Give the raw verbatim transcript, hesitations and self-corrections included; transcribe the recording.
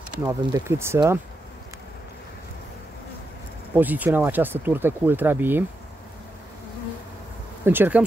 Nu avem decât să poziționăm această turtă cu Ultra Bee. Încercăm.